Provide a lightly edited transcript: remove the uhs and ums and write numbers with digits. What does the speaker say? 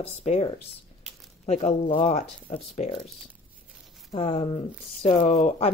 Spares, like a lot of spares. So I'm